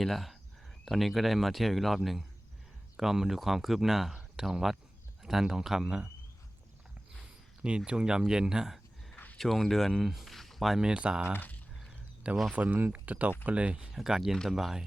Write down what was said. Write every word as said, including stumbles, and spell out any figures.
ละ ตอนนี้ก็ได้มาเที่ยวอีกรอบหนึ่ง ก็มาดูความคืบหน้าของวัดอาจารย์ทองคำฮะ นี่ช่วงยามเย็นฮะ ช่วงเดือนปลายเมษา แต่ว่าฝนมันจะตกก็เลยอากาศเย็นสบาย